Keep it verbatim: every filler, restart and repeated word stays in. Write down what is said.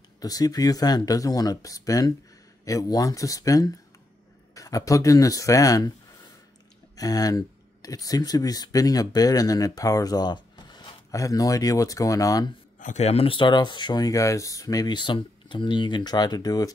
The C P U fan doesn't want to spin. It wants to spin. I plugged in this fan and it seems to be spinning a bit and then it powers off. I have no idea what's going on. Okay, I'm gonna start off showing you guys maybe some something you can try to do if